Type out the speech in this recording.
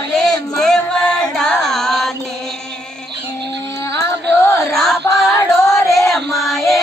रे जेवड़ा ने बोरा पाड़ो रे माए।